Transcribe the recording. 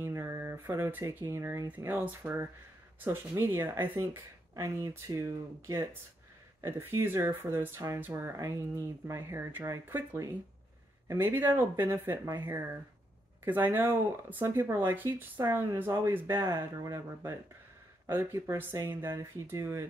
Or photo taking or anything else for social media, I think I need to get a diffuser for those times where I need my hair dry quickly. And maybe that'll benefit my hair. Because I know some people are like, heat styling is always bad or whatever, but other people are saying that if you do it